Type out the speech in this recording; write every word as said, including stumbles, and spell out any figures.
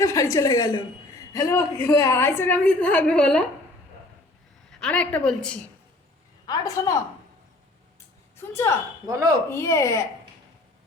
বাড়ি চলে গেল। হ্যালো, আড়াইশো গ্রাম দিতে হবে বলো। আর একটা বলছি, আর একটা শোনো, শুনছো? বলো। ইয়ে।